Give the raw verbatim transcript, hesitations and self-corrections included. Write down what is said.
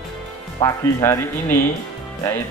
Pagi hari ini, yaitu.